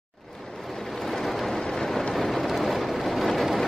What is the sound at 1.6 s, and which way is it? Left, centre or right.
Rain, left.